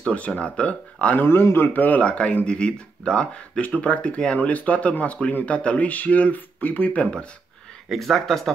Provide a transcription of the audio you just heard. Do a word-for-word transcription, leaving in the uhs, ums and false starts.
Distorsionată, anulându-l pe ăla ca individ, da? Deci tu practic îi anulezi toată masculinitatea lui și îl, îi pui Pampers. Exact asta.